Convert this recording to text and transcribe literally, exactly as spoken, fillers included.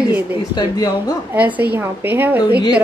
ये इस टाइप दिया होगा, ऐसे यहाँ पे है। और एक तो ये।